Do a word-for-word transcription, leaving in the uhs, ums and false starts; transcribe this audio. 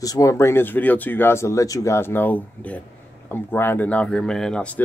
Just wanna bring this video to you guys to let you guys know that I'm grinding out here, man. I still